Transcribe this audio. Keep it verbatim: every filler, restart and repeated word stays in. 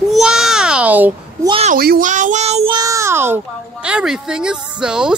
Wow! Wowie, wow, wow, wow! Everything is so